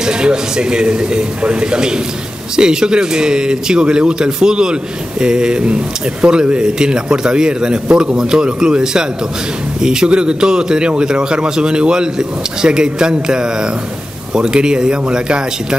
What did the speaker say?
Expectativas y sé que es por este camino. Sí, yo creo que el chico que le gusta el fútbol, Sport tiene las puertas abiertas en Sport como en todos los clubes de Salto. Y yo creo que todos tendríamos que trabajar más o menos igual, ya que hay tanta porquería, digamos, en la calle,